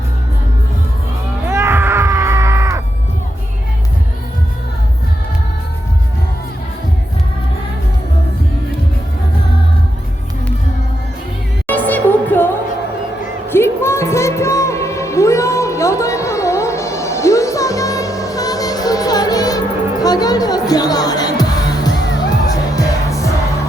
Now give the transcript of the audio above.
85표, 기권 3표, 무효 8표로 윤석열 탄핵 소추안이 가결되었습니다.